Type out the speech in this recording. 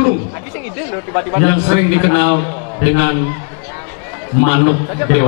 Yang sering dikenal dengan Manuk Dewa.